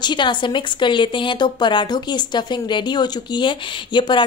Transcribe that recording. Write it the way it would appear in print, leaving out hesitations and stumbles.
अच्छी तरह से मिक्स कर लेते हैं। तो पराठों की स्टफिंग रेडी हो चुकी है। ये पराठे।